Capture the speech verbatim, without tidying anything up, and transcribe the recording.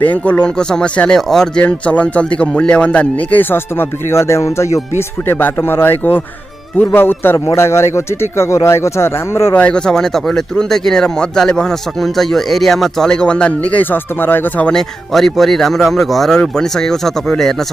ब्याङ्कको लोनको समस्याले अर्जेन्ट चलन चल्तीको मूल्यभन्दा निकै सस्तोमा बिक्री गर्दै हुनुहुन्छ। यो बिस फुटे बाटोमा रहेको पूर्व उत्तर मोडा गरेको चिटिक्कको रहेको छ, राम्रो रहेको छ भने तपाईहरुले तुरुन्तै किनेर मजाले बस्न सक्नुहुन्छ। यो एरियामा चलेको भन्दा निकै सस्तोमा रहेको छ भने वरिपरि राम्रो राम्रो घरहरू बनिसकेको छ, तपाईहरुले हेर्न।